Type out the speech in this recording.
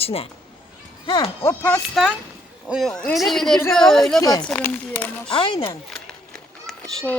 İçine. Ha, o pasta öyle bir Çivileri güzel olur böyle ki. batırın diyormuş. Aynen. Şöyle.